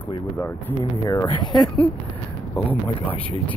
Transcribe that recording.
With our team here. Oh my gosh, AT.